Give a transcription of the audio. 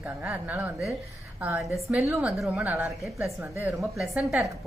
அதனால வந்து இந்த ஸ்மெல்லும் வந்து ரொம்ப நல்லா இருக்கு. ப்ளஸ் வந்து ரொம்ப பிளசண்டா இருக்கு.